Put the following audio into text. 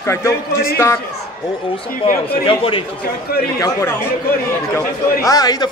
Então destaca. Ou São Paulo, você quer o Corinthians? Ele quer o Corinthians. Ele quer o Corinthians. Ah, ainda.